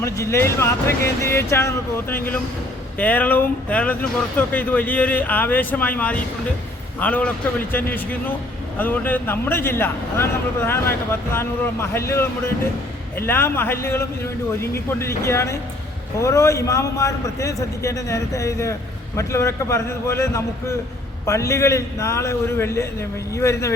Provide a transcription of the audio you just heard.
നമ്മൾ ജില്ലയിൽ മാത്രം കേന്ദ്രീകരിച്ചാണ് നമ്മൾ പ്രവർത്തനമെങ്കിലും കേരളവും കേരളത്തിന് പുറത്തുമൊക്കെ ഇത് വലിയൊരു ആവേശമായി മാറിയിട്ടുണ്ട്. ആളുകളൊക്കെ വിളിച്ചന്വേഷിക്കുന്നു. അതുകൊണ്ട് നമ്മുടെ ജില്ല, അതാണ് നമ്മൾ പ്രധാനമായിട്ട് 100-400 മഹല്ലുകൾ നമ്മുടെ ഉണ്ട്. എല്ലാ മഹല്ലുകളും ഇതിനുവേണ്ടി ഒരുങ്ങിക്കൊണ്ടിരിക്കുകയാണ്. ഓരോ ഇമാമന്മാരും പ്രത്യേകം ശ്രദ്ധിക്കേണ്ട, നേരത്തെ ഇത് മറ്റുള്ളവരൊക്കെ പറഞ്ഞതുപോലെ നമുക്ക് പള്ളികളിൽ നാളെ ഒരു ഈ വരുന്ന.